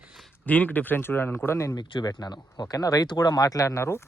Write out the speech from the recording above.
దీనికి డిఫరెన్స్ చూడండి అని కూడా నేను మీకు చూపెట్టినాను. ఓకేనా? రైతు కూడా మాట్లాడినారు.